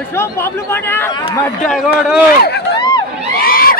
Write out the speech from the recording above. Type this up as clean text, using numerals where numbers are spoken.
Maddagodu.